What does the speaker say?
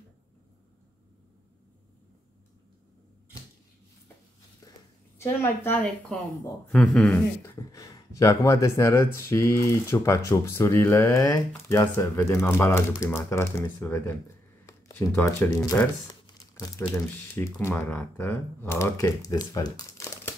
Cel mai tare combo. Și acum trebuie să ne arăți și chupa chupsurile. Ia să vedem ambalajul prima dată, arată-mi să vedem. Și întoarce-l invers, ca să vedem și cum arată. Ok, desfăl.